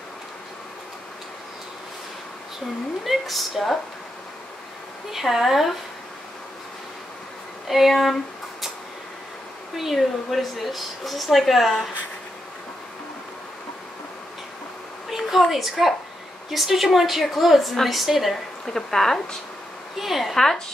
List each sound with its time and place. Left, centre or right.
3.0 s speech: centre
5.1 s speech: centre
7.6 s a sound: centre
9.8 s speech: centre
15.0 s a woman's voice: centre
18.7 s speech: centre
20.0 s speech: centre
20.3 s speech: centre